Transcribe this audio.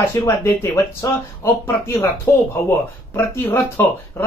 आशीर्वाद देते, वत्स अप्रतिरथो भव. प्रतिरथ.